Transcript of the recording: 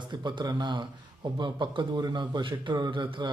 ಆಸ್ತಿ ಪತ್ರನ ಒಬ್ಬ ಪಕ್ಕದ ಊರಿನ ಒಬ್ಬ ಶೆಟ್ಟರ ಹತ್ರ.